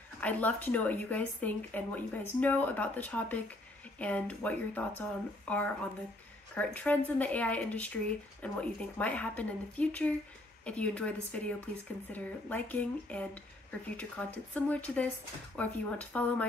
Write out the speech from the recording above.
I'd love to know what you guys think and what you guys know about the topic and what your thoughts are on the current trends in the AI industry and what you think might happen in the future. If you enjoyed this video, please consider liking, and for future content similar to this, or if you want to follow my